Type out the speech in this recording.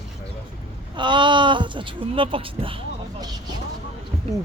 아, 진짜 존나 빡친다. 오.